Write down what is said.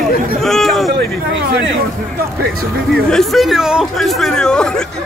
Can't believe it, isn't it? It's a video. It's video. It's video.